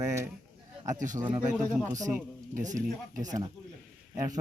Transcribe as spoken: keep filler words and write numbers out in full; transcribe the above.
আত্মীয় স্বজনের বাড়িতে ফোন করছি, গেছিনি, গেছে না। এরপর।